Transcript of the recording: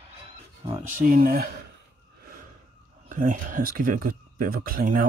Right, see in there. Okay, let's give it a good bit of a clean out.